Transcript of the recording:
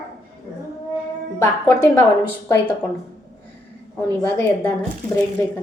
ಬಾ, ಕೊಡ್ತೀನಿ ಬಾ, ಒಂದು ನಿಮಿಷ ಕೈ ತಕೊಂಡು. ಅವ್ನು ಇವಾಗ ಎದ್ದಾನ, ಬ್ರೆಡ್ ಬೇಕಂತ.